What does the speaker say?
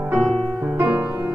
(no speech)